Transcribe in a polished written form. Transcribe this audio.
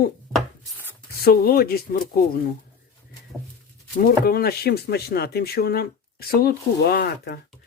Солодість морковну. Морква, вона чим смачна? Тим, що вона солодкувата.